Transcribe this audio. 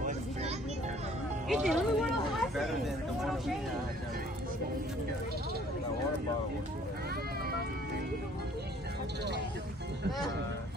Better than the one we had. That water bottle works better.